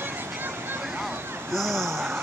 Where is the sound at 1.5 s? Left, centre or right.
Centre.